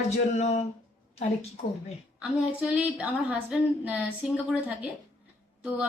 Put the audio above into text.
জন্য তাহলে কি করবে? আমি অ্যাকচুয়ালি, আমার হাজব্যান্ড সিঙ্গাপুরে থাকে, তো।